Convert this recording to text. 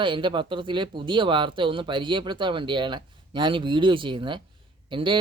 എൻ്റെ പത്രത്തിലെ പുതിയ വാർത്ത ഒന്ന് പരിചയപ്പെടുത്താൻ വേണ്ടിയാണ് ഞാൻ ഈ വീഡിയോ ചെയ്യുന്നത്. എൻ്റെ